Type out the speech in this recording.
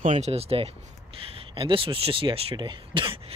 To this day. And this was just yesterday.